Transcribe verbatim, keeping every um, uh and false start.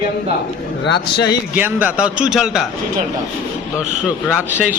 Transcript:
রাজশাহীর গেন্দা, তাও চুইঠালটা। চুইঠালটা। দর্শক, রাজশাহী।